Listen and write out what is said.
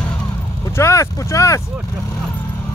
Počas, počas!